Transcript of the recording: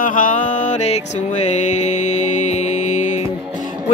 Heartaches away.